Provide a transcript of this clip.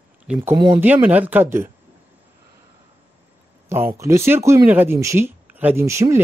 اللي مكومونديه من هاد ال K2. Donc le circuit من غادي يمشي؟ غادي يمشي من.